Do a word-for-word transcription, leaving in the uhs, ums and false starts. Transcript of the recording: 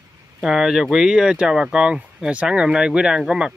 À, giờ Quý chào bà con. À, sáng ngày hôm nay Quý đang có mặt.